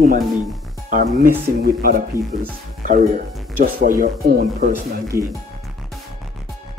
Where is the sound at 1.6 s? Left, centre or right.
Right.